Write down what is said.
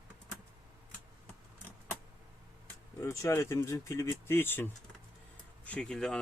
Ölçü aletimizin pili bittiği için bu şekilde.